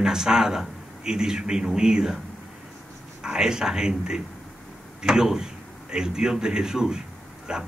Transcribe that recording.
Amenazada y disminuida. A esa gente, Dios, el Dios de Jesús, la